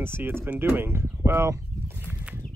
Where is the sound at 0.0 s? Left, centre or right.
Right.